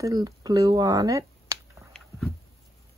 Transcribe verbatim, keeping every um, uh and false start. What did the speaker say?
the glue on it.